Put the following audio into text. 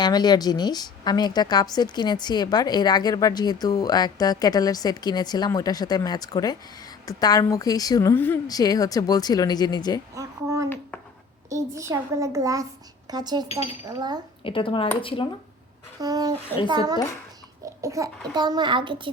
অ্যামেলিয়ার জিনিস। আমি একটা কাপ সেট কিনেছি এবার, এর আগের বার যেহেতু একটা কেটেলের সেট কিনেছিলাম ওইটার সাথে ম্যাচ করে। তো তার মুখেই শুনুন, সে হচ্ছে বলছিল নিজে নিজে। এখন এই যে সবগুলো গ্লাস কাচের স্টাফগুলো। এটা তোমার আগে ছিল না? হ্যাঁ, এটা আমার আগে।